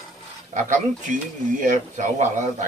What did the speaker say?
啊，咁煮魚嘅手法啦，大。